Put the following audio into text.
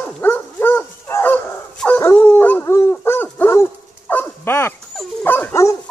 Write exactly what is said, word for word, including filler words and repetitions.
Back.